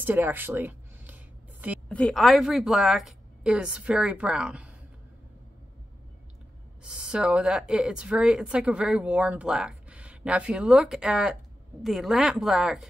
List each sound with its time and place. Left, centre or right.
0.0 s a sound: centre
1.9 s speech: centre
6.8 s speech: centre